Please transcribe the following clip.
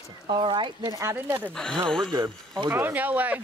All right, then add another minute. No, we're good. We're good. Oh, no way.